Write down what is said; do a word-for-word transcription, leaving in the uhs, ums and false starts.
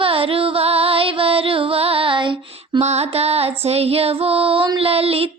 வருவாய் வருவாய் மாதா ஜெய ஓம் லலிதா.